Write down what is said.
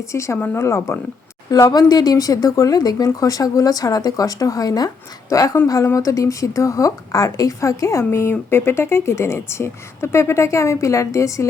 দিচ্ছি সামান্য লবণ। লবণ দিয়ে ডিম সেদ্ধ করলে দেখবেন খোসাগুলো ছাড়াতে কষ্ট হয় না। তো এখন ভালো মতো ডিম সিদ্ধ হোক, আর এই ফাঁকে আমি পেঁপেটাকে কেটে নিচ্ছি। তো পেঁপেটাকে আমি পিলার দিয়ে।